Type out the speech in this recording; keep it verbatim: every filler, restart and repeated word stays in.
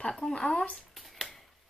Packung aus.